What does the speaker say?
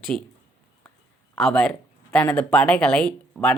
அவர் தனது படைகளை வட.